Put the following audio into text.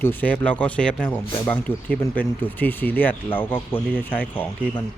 จุด safe เราก็ safe นะครับผมแต่บางจุดที่มันเป็นจุดที่ซีเรียสเราก็ควรที่จะใช้ของที่มัน